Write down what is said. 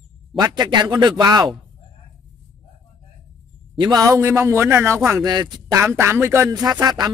Bắt chắc chắn con đực vào. Nhưng mà ông ấy mong muốn là nó khoảng 80 cân, sát sát 80.